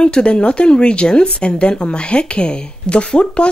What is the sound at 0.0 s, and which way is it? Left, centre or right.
Speech, left.